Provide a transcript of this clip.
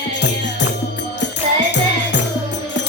સદગુરુ.